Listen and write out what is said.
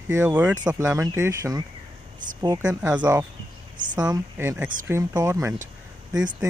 Hear words of lamentation spoken as of some in extreme torment. These